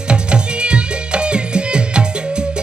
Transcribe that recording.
Siang.